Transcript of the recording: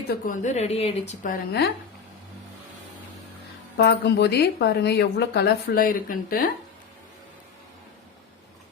தொக்கு வந்து ரெடி ஆயிடுச்சு பாருங்க. பார்க்கும்போதே பாருங்க எவ்வளோ கலர்ஃபுல்லாக இருக்குன்ட்டு.